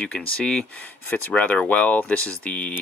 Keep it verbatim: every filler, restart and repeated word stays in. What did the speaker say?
You can see, fits rather well. This is the